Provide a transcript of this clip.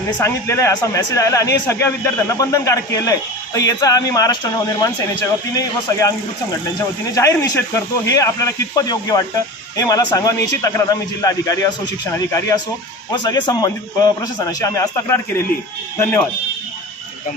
सांगितलेलं आहे, असा मेसेज आला आणि हे सगळ्या विद्यार्थ्यांना बंधनकारक केलं आहे. तर याचा आम्ही महाराष्ट्र नवनिर्माण सेनेच्या वतीने व सगळ्या अंगीकृत संघटनांच्या वतीने जाहीर निषेध करतो. हे आपल्याला कितपत योग्य वाटतं हे मला सांगा आणि याची तक्रार आम्ही जिल्हाधिकारी असो, शिक्षणाधिकारी असो व सगळे संबंधित प्रशासनाशी आम्ही आज तक्रार केलेली आहे. धन्यवाद.